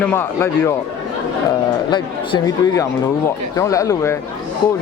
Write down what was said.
မှလိုက်ပြီးတော့အဲလိုက်ရှင်ပြီးတွေးကြမလို့ဘူးပေါ့။ကျွန်တော်လည်းအဲ့လိုပဲကို။